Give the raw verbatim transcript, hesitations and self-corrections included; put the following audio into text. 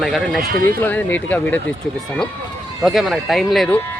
కాబట్టి నెక్స్ట్ వీక్లో అనేది నీట్గా వీడియో తీసి చూపిస్తాను. ఓకే, మనకు టైం లేదు.